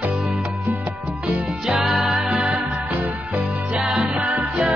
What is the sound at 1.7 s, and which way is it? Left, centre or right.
Music, centre.